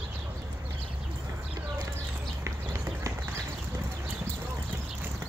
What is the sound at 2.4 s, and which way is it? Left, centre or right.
Horse, right.